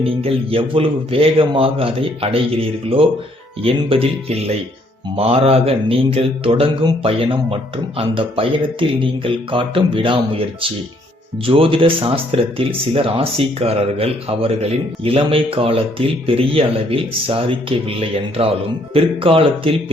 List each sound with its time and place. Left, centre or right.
0.0 s speech: right